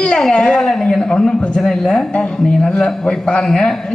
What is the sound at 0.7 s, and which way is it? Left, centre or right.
Speech, centre.